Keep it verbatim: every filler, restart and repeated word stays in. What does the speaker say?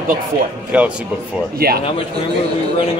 Book four. Galaxy Book four. Yeah. And how much memory are we running?